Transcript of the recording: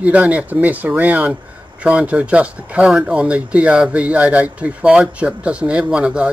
You don't have to mess around trying to adjust the current on the DRV8825 chip. It doesn't have one of those.